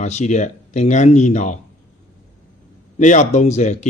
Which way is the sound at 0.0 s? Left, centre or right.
Left.